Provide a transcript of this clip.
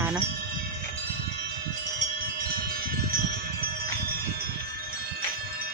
เนาะ